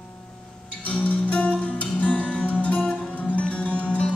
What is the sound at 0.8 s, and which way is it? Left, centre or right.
Music, left.